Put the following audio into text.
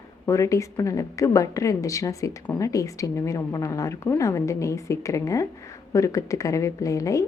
ஒரு டீஸ்பூன் அளவுக்கு பட்டர் இருந்துச்சுன்னா சேர்த்துக்கோங்க, டேஸ்ட் இன்னுமே ரொம்ப நல்லாயிருக்கும். நான் வந்து நெய் சேர்க்குறேங்க. ஒரு கொத்து கருவேப்பிலை இலை.